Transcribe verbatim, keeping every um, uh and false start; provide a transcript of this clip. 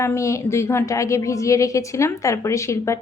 আমি দুই ঘন্টা আগে ভিজিয়ে রেখেছিলাম, তারপরে শিল্পা।